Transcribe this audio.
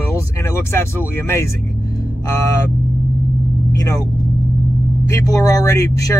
And it looks absolutely amazing. You know, people are already sharing.